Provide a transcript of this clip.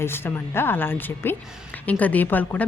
ఇష్టం అంట. అలా అని చెప్పి ఇంకా దీపాలు కూడా.